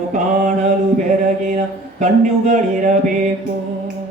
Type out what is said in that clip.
ಕಾಣಲು ಬೆರಗಿನ ಕಣ್ಣುಗಳಿರಬೇಕು.